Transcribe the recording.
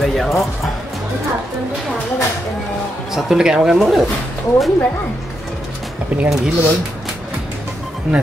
යනවා. සත්තුන්ට කෑම ගන්න. සත්තුන්ට කෑම ගන්න ඕනේද? ඕනි බෑ. අපි නිකන් ගිහිල්ලා බලමු.